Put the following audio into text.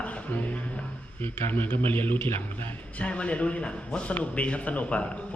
อ๋อ คือการเมืองก็มาเรียนรู้ทีหลังก็ได้ ใช่มาเรียนรู้ทีหลังว่าสนุกดีครับสนุกอ่ะ